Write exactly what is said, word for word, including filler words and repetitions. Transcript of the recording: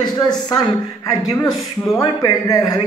Mishra's son had given a small pen drive having